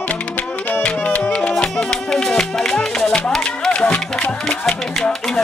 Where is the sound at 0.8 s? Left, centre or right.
Left; by 3.7 s centre.